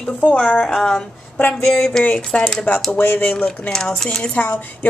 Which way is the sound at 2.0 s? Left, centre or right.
Left.